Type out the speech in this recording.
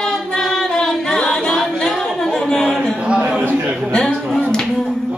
Na, na, na, na, na, na, na, na, na.